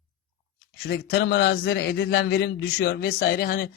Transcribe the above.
Şuradaki tarım arazileri elde edilen verim düşüyor vesaire. Hani.